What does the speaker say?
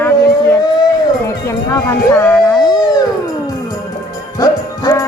เวียนเทียน แห่เทียนเข้าพรรษานะ